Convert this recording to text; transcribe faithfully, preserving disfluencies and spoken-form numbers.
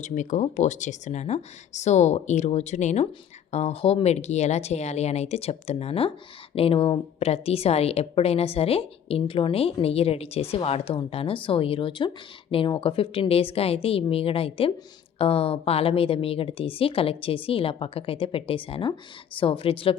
మీకు పోస్ట్ చేస్తున్నాను. సో ఈరోజు నేను హోమ్ మేడ్ గీ ఎలా చేయాలి అని అయితే చెప్తున్నాను. నేను ప్రతిసారి ఎప్పుడైనా సరే ఇంట్లోనే నెయ్యి రెడీ చేసి వాడుతూ ఉంటాను. సో ఈరోజు నేను ఒక ఫిఫ్టీన్ డేస్గా అయితే ఈ మీగడ అయితే పాల మీద మీగడ తీసి కలెక్ట్ చేసి ఇలా పక్కకైతే పెట్టేశాను. సో ఫ్రిడ్జ్లో.